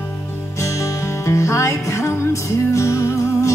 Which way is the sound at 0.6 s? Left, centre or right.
Left.